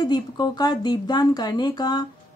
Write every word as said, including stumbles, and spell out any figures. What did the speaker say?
दीपकों का दीपदान करने का।